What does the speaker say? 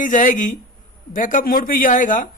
जाएगी, backup mode पे ये आएगा।